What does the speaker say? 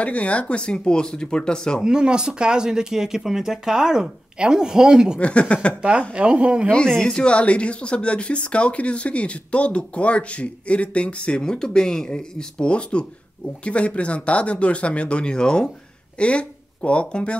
De ganhar com esse imposto de importação. No nosso caso, ainda que equipamento é caro, é um rombo, tá? É um rombo, realmente. E existe a lei de responsabilidade fiscal que diz o seguinte: todo corte ele tem que ser muito bem exposto, o que vai representar dentro do orçamento da União e qual a compensação.